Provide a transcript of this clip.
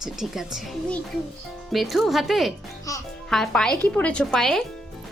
ঠিক আছে। বেথু হাতে? হ্যাঁ। পায়ে কি পরেছো পায়ে?